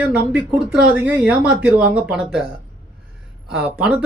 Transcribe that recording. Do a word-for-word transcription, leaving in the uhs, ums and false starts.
நம்பி கொடுத்துறாதீங்க, ஏமாத்திடுவாங்க பணத்தை. பணத்தை.